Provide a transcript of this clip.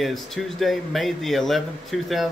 Is Tuesday, May the 11th,